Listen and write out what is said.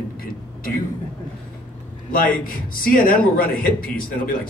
Could do. Like, CNN will run a hit piece, and it'll be like,